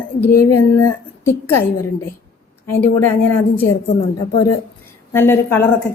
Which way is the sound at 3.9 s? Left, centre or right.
Left.